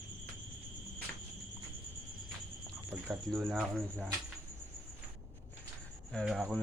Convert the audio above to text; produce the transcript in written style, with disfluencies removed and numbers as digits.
Kapag tatlo na ako na siya. Pero ako.